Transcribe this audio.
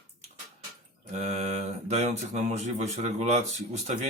dających nam możliwość regulacji, ustawienia.